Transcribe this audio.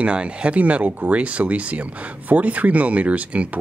Heavy metal gray Silicium, 43 millimeters in